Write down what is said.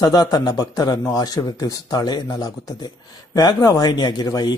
ಸದಾ ತನ್ನ ಭಕ್ತರನ್ನು ಆಶೀರ್ವದಿಸುತ್ತಾಳೆ ಎನ್ನಲಾಗುತ್ತದೆ. ವ್ಯಾಘ್ರ ವಾಹಿನಿಯಾಗಿರುವ ಈ